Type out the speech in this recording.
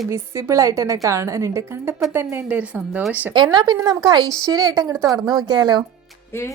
Visible ആയിട്ട് തന്നെ കാണാനുണ്ട്. കണ്ടപ്പോൾ തന്നെ എന്റെ ഒരു സന്തോഷം. എന്നാ പിന്നെ നമുക്ക് ഐശ്വര്യമായിട്ട് അങ്ങോട്ട് തുറന്നു നോക്കിയാലോ.